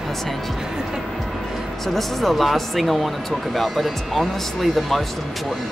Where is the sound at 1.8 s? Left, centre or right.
Centre.